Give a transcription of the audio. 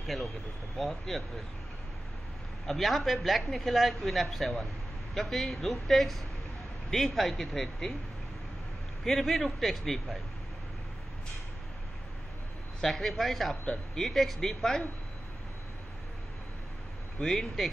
खेलोगे दोस्तों, बहुत ही अग्रेसिव। अब यहाँ पे ब्लैक ने खेला है क्वीन F7, क्योंकि रुक टेक्स D5 की थ्रेट थी, फिर भी rook takes D5, sacrifice after e takes D5, queen takes।